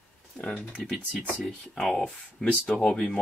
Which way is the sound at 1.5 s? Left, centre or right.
Centre.